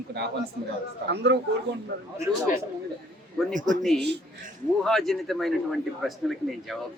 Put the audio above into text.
ఆహ్వానిస్తున్నారు. అందరూ కోరుకుంటున్నారు. కొన్ని కొన్ని ఊహాజనితమైనటువంటి ప్రశ్నలకి నేను జవాబు.